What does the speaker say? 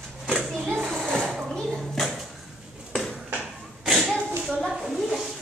Si les gustó la comida. Si les gustó la comida.